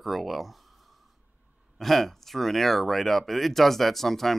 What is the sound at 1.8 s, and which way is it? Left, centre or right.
Speech, centre.